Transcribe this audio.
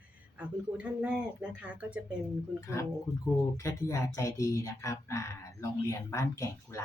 คุณครูท่านแรกนะคะก็จะเป็นคุณครู ครับคุณครูแคทยาใจดีนะครับโรงเรียนบ้านแก่งกุลา